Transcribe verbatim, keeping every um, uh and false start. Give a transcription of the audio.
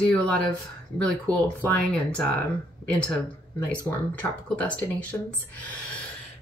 Do a lot of really cool flying and um, into nice warm tropical destinations.